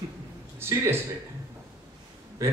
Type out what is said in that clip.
Seriously.